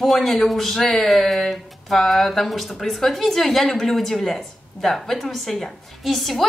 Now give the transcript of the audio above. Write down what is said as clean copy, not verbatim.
Поняли уже по тому, что происходит в видео, я люблю удивлять. Да, в этом вся я. И сегодня